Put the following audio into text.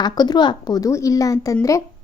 ಹಾಕಿದ್ರೂ ಹಾಕ್ಬೋದು, ಇಲ್ಲ ಅಂತಂದರೆ.